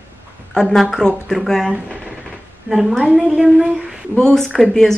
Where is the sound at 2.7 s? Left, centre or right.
Centre.